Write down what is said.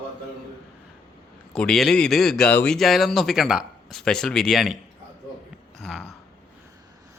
കുടിയൽ ഇത് ഗവി ചായലൊന്നും ഒപ്പിക്കണ്ട, സ്പെഷ്യൽ ബിരിയാണി. ആ.